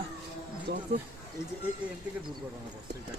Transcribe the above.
এই যে এর থেকে দুর্ঘটনা ঘটছে।